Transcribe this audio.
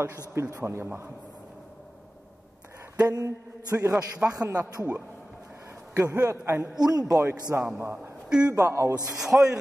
Falsches Bild von ihr machen. Denn zu ihrer schwachen Natur gehört ein unbeugsamer, überaus feuriger